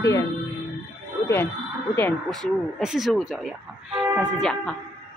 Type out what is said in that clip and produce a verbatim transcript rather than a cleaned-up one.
点五点五点五十五呃四十五左右哈，它是这样哈。